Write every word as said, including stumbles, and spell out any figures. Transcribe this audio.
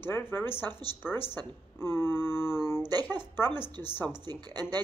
They're a very selfish person. Mm, they have promised you something and they